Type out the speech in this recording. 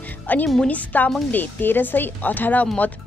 अनि मुनिस तामाङले 1318 मत।